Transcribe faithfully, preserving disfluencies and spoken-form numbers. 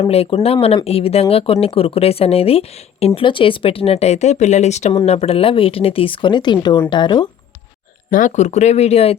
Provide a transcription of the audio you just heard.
లేకుండా మనం ఈ విధంగా కొన్ని కుర్కురేస్ అనేది ఇంట్లో చేసి పెట్టినట్టయితే పిల్లలు ఇష్టం ఉన్నప్పుడల్లా వీటిని తీసుకొని తింటూ ఉంటారు. నా కుర్కురే వీడియో అయితే.